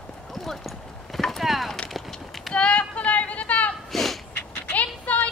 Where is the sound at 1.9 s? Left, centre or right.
Centre.